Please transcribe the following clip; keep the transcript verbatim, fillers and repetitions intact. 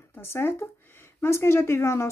tá certo? Mas quem já tiver uma noção